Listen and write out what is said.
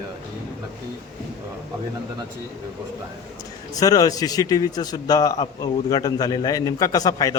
ही नक्की अभिनंदनाची गोष्ट आहे. सर, CCTVचं सुद्धा उद्घाटन झालेलं आहे. नेमका कसा फायदा?